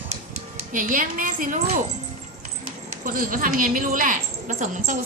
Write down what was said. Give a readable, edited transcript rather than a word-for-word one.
อย่าแย่งแม่สิลูก คนอื่นก็ทำยังไงไม่รู้แหละ ผสมน้ำส้ม